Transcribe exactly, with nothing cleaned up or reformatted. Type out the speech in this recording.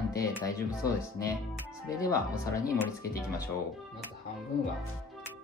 で大丈夫そうですね。それではお皿に盛り付けていきましょう。まず半分は。